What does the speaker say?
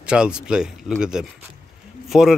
Child's play. Look at them. 4.